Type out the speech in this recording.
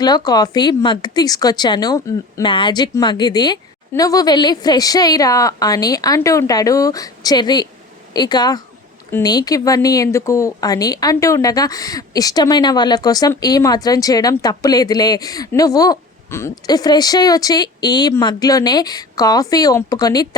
లో coffee mug తీసుకొచ్చాను, magic mug ఇది, నువ్వు వెళ్ళి ఫ్రెష్ అయ్యిరా అని అంటూ ఉంటాడు చెర్రీ. ఇక నీకు ఇవన్నీ ఎందుకు అని అంటూ ఉండగా, ఇష్టమైన వాళ్ళ కోసం ఈ మాత్రం చేయడం తప్పులేదులే, నువ్వు ఫ్రెష్ అయ్యి వచ్చి ఈ మగ్లోనే కాఫీ వంపుకొని.